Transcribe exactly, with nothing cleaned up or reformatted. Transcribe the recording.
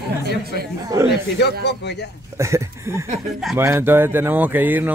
Siempre le pidió coco ya. Bueno, entonces tenemos que irnos.